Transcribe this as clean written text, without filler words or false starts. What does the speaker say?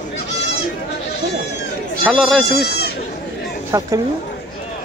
شحال الرئيس؟ شحال القيمة؟